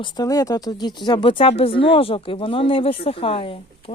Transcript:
Столи, то тоді, бо ця без ножок, і воно не висихає.